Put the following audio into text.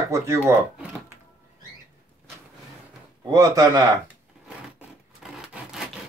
Вот его. Вот она.